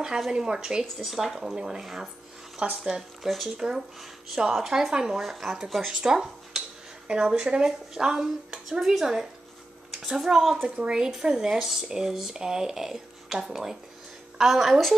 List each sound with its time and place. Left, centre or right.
0.3 s speech: centre
2.6 s speech: right
3.3 s speech: centre
3.5 s speech: centre
4.0 s speech: centre
10.8 s speech: centre